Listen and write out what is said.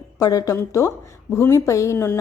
పడటంతో భూమిపై నున్న.